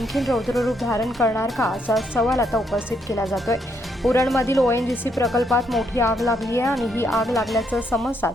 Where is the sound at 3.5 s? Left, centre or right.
Left.